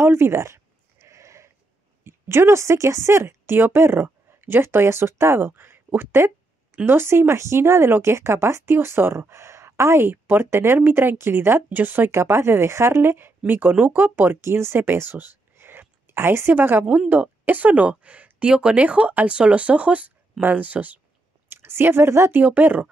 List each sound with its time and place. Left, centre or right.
0.0 s speech: right
1.0 s sheep: right
2.0 s speech: right
5.4 s speech: right
6.9 s speech: right
10.0 s speech: right
12.1 s speech: right
13.5 s speech: right
14.4 s speech: right
21.5 s speech: right
22.3 s speech: right